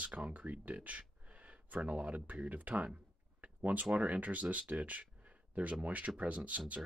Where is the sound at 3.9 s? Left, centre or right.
Right.